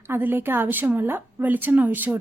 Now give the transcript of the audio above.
അതിലേക്ക് ആവശ്യമുള്ള വെളിച്ചെണ്ണ ഒഴിച്ചു.